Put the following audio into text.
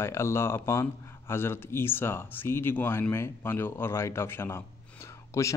Allah upon Hazrat Isa. C جيڪو آهن ۾ پنهنجو رائيٽ آپشن آ. ڪوئسچن.